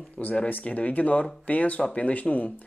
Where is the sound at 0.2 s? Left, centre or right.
Left.